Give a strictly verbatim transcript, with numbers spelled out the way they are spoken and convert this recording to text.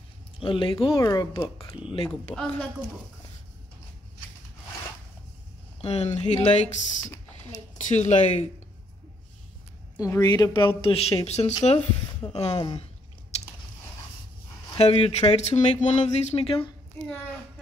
A Lego or a book? Lego book. A Lego book. And he Lego. Likes Lego. To like read about the shapes and stuff. Um, have you tried to make one of these, Miguel? No.